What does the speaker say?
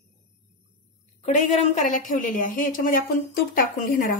कढई गरम करायला ठेवलेली आहे. याच्यामध्ये आपण तूप टाकून घेणार आहोत.